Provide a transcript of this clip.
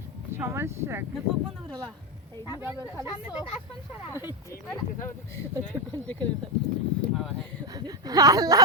সমস্যা। আল্লাহ।